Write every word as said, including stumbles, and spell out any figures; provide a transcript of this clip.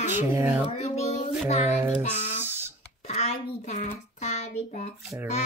Champ Pass. Poggy pass, toddy pass.